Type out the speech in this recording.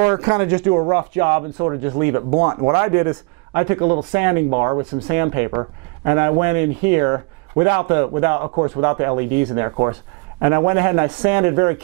Or kind of just do a rough job and sort of just leave it blunt. And what I did is I took a little sanding bar with some sandpaper and I went in here without the LEDs in there, of course, and I went ahead and I sanded very